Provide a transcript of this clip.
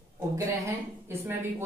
उपग्रह हैं, इसमें भी।